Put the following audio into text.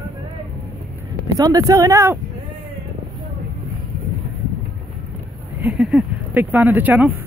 It's on the telly now. Big fan of the channel.